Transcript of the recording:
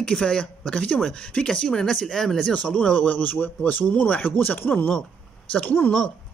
كفاية؟ ما كان في كثير من الناس الآن من الذين يصلون ويصومون ويحجون سيدخلون النار، سيدخلون النار.